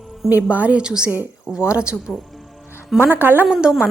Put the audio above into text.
మీ భార్య చూసే ఓరచూపు. మన కళ్ళ ముందు మన